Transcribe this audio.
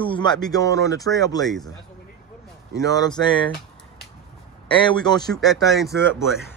Might be going on the Trailblazer. You know what I'm saying? And we gonna shoot that thing to it, but